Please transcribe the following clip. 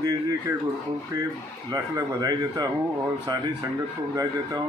जी के गुरुपुरब की लाख लाख बधाई देता हूँ और सारी संगत को बधाई देता हूँ।